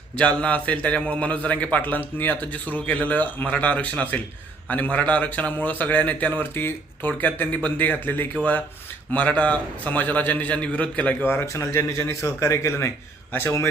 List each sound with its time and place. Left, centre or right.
0.2 s a man's voice: centre; by 13.7 s left